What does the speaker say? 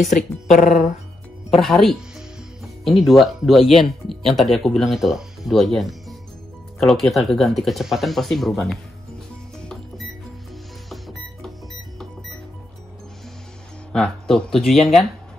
Listrik per hari. Ini 2 yen yang tadi aku bilang itu loh, 2 yen. Kalau kita keganti kecepatan pasti berubah nih. Nah, tuh 7 yen kan?